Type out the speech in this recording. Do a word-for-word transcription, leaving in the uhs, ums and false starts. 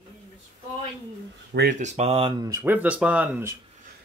Sponge. With the sponge. With the sponge.